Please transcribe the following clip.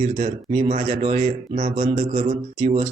धर. मी माझ्या डोळ्यांना बंद करून ती वस्तू.